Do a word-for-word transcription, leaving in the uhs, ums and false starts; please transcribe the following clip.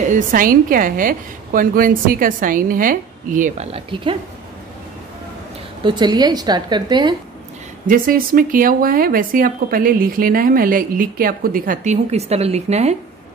Sign क्या है, congruency का साइन है ये वाला, ठीक है। तो चलिए स्टार्ट करते हैं। जैसे इसमें किया हुआ है वैसे ही आपको पहले लिख लेना है। मैं लिख के आपको दिखाती हूँ किस तरह लिखना है।